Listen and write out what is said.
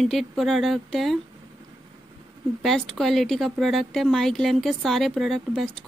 Product है, best quality का product है। माईग्लैम के सारे प्रोडक्ट बेस्ट।